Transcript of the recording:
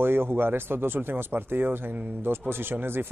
Podido jugar estos dos últimos partidos en dos posiciones diferentes.